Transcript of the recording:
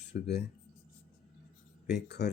Üssü de B kare.